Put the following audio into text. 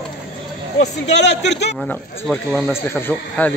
والصندالات درتو. معنا تبارك الله الناس اللي خرجوا حاليا.